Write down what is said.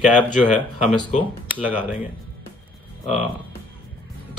Cap जो है हम इसको लगा देंगे।